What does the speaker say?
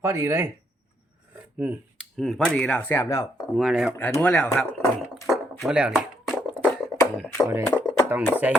พอดีเลย พอดีแล้วแซ่บแล้ว นัวแล้ว นัวแล้วครับ นัวแล้วนี่ บ่ได้ต้องใส่